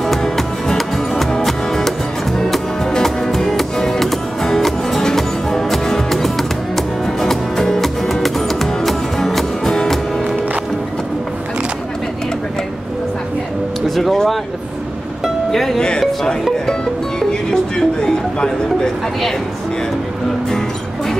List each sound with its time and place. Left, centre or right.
0.0 s music: centre
2.9 s music: centre
3.3 s music: centre
13.8 s music: centre
15.5 s music: centre
17.3 s a sound: centre